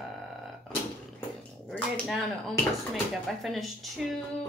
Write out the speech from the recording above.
We're getting down to almost makeup. I finished two.